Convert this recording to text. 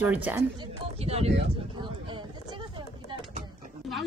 Georgian. 찍고 기다리고 지금 계속. 네, 찍으세요. 기다리세요.